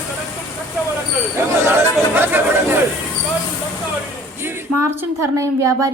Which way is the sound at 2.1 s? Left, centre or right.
Right.